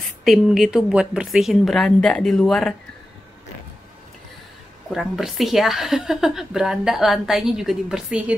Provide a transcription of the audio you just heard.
Steam gitu buat bersihin beranda di luar. Kurang bersih ya. Beranda lantainya juga dibersihin.